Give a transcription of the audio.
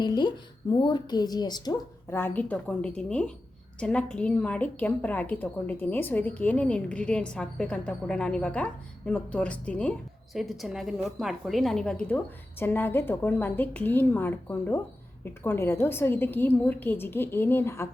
ಇಲ್ಲಿ 3 ಕೆಜಿಯಷ್ಟು ರಾಗಿ ತೊಗೊಂಡಿದ್ದೀನಿ. ಚೆನ್ನಾಗಿ ಕ್ಲೀನ್ ಮಾಡಿ ಕೆಂಪು ರಾಗಿ ತೊಗೊಂಡಿದ್ದೀನಿ. ಸೊ ಇದಕ್ಕೆ ಏನೇನು ಇಂಗ್ರೀಡಿಯೆಂಟ್ಸ್ ಹಾಕಬೇಕಂತ ಕೂಡ ನಾನಿವಾಗ ನಿಮಗೆ ತೋರಿಸ್ತೀನಿ. ಸೊ ಇದು ಚೆನ್ನಾಗಿ ನೋಟ್ ಮಾಡ್ಕೊಳ್ಳಿ. ನಾನಿವಾಗ ಇದು ಚೆನ್ನಾಗಿ ತೊಗೊಂಡು ಬಂದು ಕ್ಲೀನ್ ಮಾಡಿಕೊಂಡು ಇಟ್ಕೊಂಡಿರೋದು. ಸೊ ಇದಕ್ಕೆ ಈ 3 ಕೆಜಿಗೆ ಏನೇನು.